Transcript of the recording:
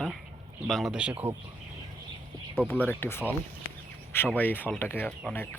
বাংলাদেশে খুব পপুলার একটি ফল। সবাই এই ফলটাকে অনেক।